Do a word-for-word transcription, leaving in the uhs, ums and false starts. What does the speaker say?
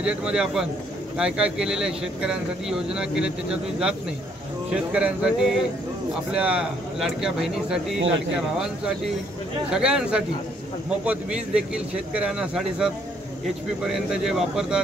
बजेटमध्ये आपण काय काय केलेलं आहे, शेतकऱ्यांसाठी योजना केल्या, त्याच्यातून जात नाही. शेतकऱ्यांसाठी, आपल्या लाडक्या बहिणीसाठी, लाडक्या भावांसाठी, सगळ्यांसाठी मोफत वीज देखील शेतकऱ्यांना साडेसात एच पीपर्यंत जे वापरतात.